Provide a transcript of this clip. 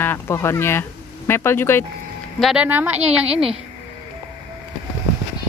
Pohonnya maple juga, nggak ada namanya yang ini.